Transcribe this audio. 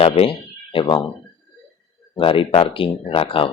যাবে এবং গাড়ি পার্কিং রাখা।